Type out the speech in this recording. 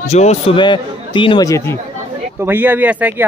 जो सुबह 3 बजे थी। तो भैया अभी ऐसा है कि।